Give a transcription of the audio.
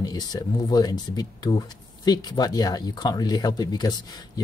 Is movable and it's a bit too thick, but yeah, you can't really help it because